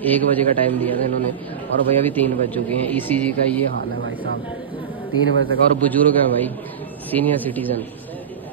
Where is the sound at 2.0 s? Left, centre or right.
Centre.